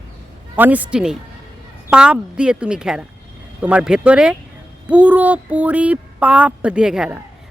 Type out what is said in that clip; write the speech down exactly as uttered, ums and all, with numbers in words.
Honesty নেই, পাপ দিয়ে তুমি ঘেরা, তোমার ভেতরে পুরোপুরি পাপ দিয়ে ঘেরা।